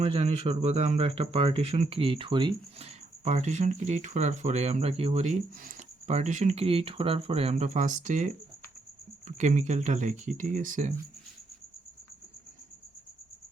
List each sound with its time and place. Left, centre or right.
0.0 s speech: right